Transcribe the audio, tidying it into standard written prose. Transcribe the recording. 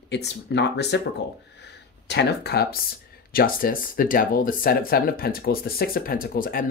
It's not reciprocal. Ten of Cups, Justice, the Devil, the Seven of Pentacles, the Six of Pentacles, and